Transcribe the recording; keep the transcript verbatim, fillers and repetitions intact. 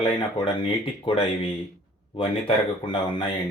అయినా కూడా నేటికి కూడా ఇవి వన్నీ తరగకుండా ఉన్నాయండి.